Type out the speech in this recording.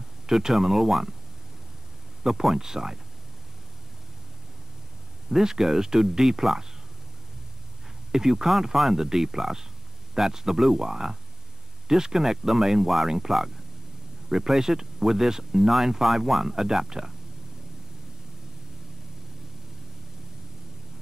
To terminal 1, the point side. This goes to D+. If you can't find the D+, that's the blue wire, disconnect the main wiring plug. Replace it with this 951 adapter.